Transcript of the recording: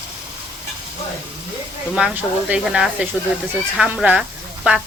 তো মাংস বলতে এখানে আছে শুধু হইতেছে চামড়া, পাত।